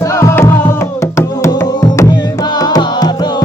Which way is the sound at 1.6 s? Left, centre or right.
Left.